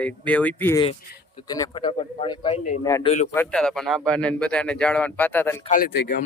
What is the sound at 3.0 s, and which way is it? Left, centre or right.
Speech, left.